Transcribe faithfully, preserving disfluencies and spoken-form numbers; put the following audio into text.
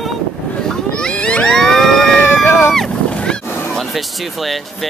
Here we go. One fish, two fish.